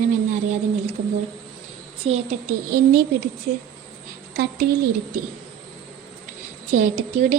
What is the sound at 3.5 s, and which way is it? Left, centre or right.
Speech, right.